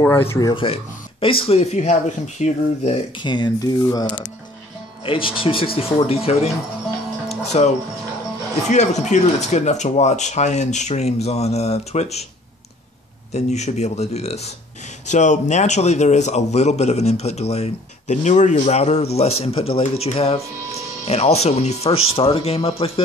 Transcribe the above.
Core i3, okay. Basically, if you have a computer that can do H.264 decoding, so if you have a computer that's good enough to watch high-end streams on Twitch, then you should be able to do this. So naturally, there is a little bit of an input delay. The newer your router, the less input delay that you have. And also, when you first start a game up like this,